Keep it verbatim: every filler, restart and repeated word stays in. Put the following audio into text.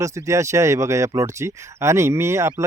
परिस्थिती अशी आहे बघा या प्लॉटची. आणि मी आपला.